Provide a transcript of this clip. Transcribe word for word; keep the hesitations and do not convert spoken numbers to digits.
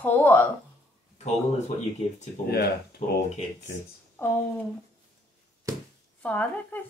Coal. Coal is what you give to bald, Yeah, bald kids. Kids. Oh. Father Christmas.